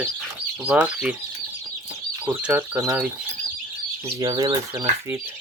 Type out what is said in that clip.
В акві курчатка навіть з'явилися на світ.